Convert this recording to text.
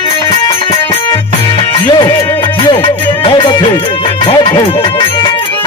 जियो जियो, बहुत अच्छे, बहुत खूब।